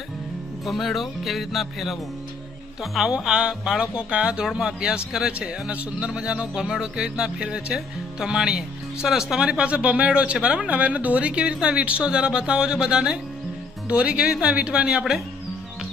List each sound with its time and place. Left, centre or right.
0.6 s speech: centre
3.2 s speech: centre